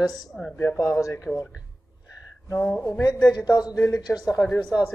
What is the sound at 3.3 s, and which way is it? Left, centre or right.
Speech, left.